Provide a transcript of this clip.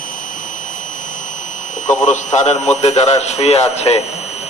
কবরস্থানের মধ্যে যারা শুয়ে আছে।